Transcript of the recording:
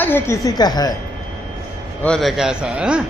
है किसी का है, वो देखा ऐसा है।